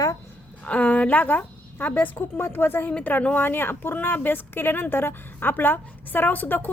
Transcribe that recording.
लागा. अभ्यास खूप महत्त्वाचा आहे मित्रांनो आणि पूर्ण अभ्यास केल्यानंतर आपला सरावसुद्धा खूप.